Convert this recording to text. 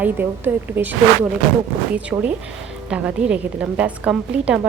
দেও। তো একটু বেশি করে ধনে পাতা উপর দিয়ে ছড়িয়ে ঢাকা দিয়ে রেখে দিলাম, ব্যাস কমপ্লিট আমার।